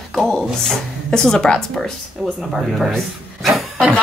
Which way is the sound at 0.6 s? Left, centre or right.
Centre.